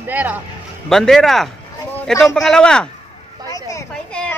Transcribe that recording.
Bandera. Bandera. Ito ang pangalawa. Fighter.